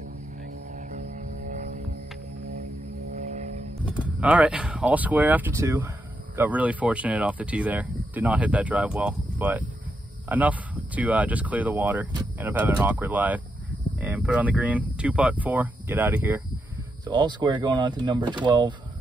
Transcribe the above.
All right, all square after two. Got really fortunate off the tee there. Did not hit that drive well, but enough to just clear the water. End up having an awkward lie and put it on the green. 2 putt, 4, get out of here. So all square going on to number 12.